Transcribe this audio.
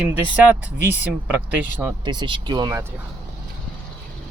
78 практично тисяч кілометрів.